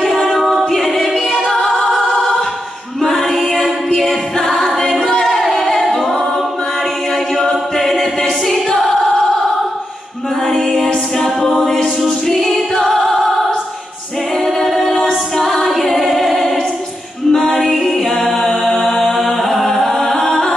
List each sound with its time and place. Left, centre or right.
0.1 s a capella: centre
0.7 s music: centre
3.5 s a capella: centre
7.3 s a capella: centre
10.5 s a capella: centre
11.5 s music: centre
14.7 s a capella: centre
17.3 s music: centre